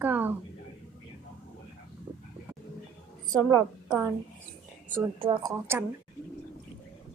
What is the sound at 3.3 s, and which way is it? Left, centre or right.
Speech, centre.